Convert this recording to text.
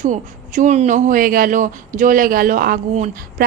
চূর্ণ হয়ে গেল, জ্বলে গেল আগুন।